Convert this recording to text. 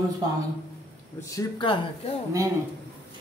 स्वामी। शिव का है क्या? नहीं।